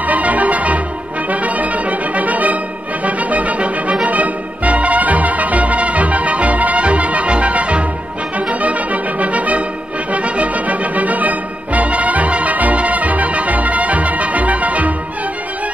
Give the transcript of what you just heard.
(no speech)